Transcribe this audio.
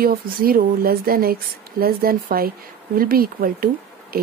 Of 0 less than x less than 5 will be equal to